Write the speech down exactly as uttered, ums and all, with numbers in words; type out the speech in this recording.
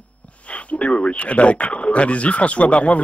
Oui, oui, oui. Eh ben, Donc, euh, allez-y, François Baroin.